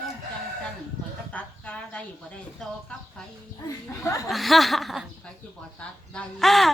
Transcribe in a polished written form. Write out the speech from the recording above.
จังซั่นข่อยก็ตัดกาได้บ่ได้ต่อกับไผ ไผสิบ่ตัดได้